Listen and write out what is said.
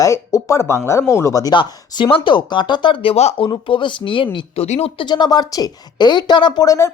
ওপার বাংলার মৌলবাদীরা। সীমান্তেও কাঁটাতার দেওয়া অনুপ্রবেশ নিয়ে নিত্যদিন উত্তেজনা বাড়ছে। এই টানাপোড়েনের।